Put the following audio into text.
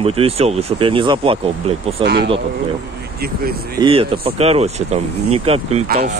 Веселый, чтоб я не заплакал, блядь, после анекдота твоего. Дико извиняюсь. И это покороче там, не как Толстой.